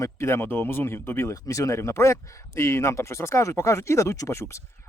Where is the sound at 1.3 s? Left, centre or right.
Left.